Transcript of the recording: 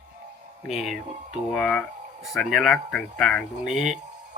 นี่ตัวสัญลักษณ์ต่างๆ ตรงนี้